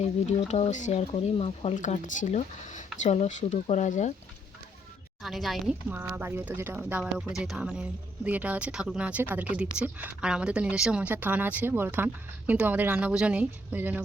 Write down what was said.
এই ভিডিওটাও শেয়ার করি। মা ফল কাটছিল, চলো শুরু করা যাক। থানে যায়নি মা, বাড়ি হয়তো যেটা দাওয়ার উপরে যে মানে দিয়েটা আছে, ঠাকুরগুলো আছে, তাদেরকে দিচ্ছে। আর আমাদের তো নিজস্ব মনসার থান আছে, বড় থান, কিন্তু আমাদের রান্না পুজো নেই, ওই জন্য।